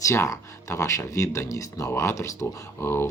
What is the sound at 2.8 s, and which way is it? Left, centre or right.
Speech, left.